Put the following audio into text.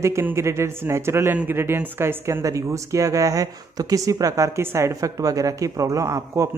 Ingredients, natural ingredients का इसके अंदर यूज़ किया गया है, तो किसी प्रकार की साइड इफेक्ट वगैरह की प्रॉब्लम आपको अपने।